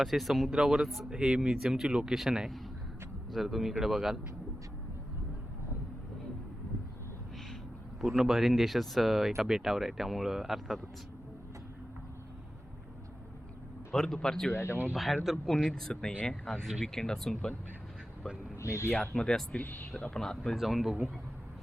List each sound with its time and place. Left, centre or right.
0.0 s speech: centre
0.5 s speech: centre
8.0 s speech: centre
13.9 s speech: centre
14.5 s speech: left
14.9 s speech: centre
18.5 s a sound: left
19.1 s speech: centre
19.6 s speech: left
20.2 s speech: centre
20.6 s speech: centre